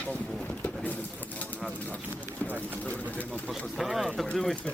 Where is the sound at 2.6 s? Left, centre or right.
Left.